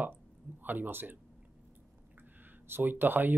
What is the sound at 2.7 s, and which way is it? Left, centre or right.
Speech, right.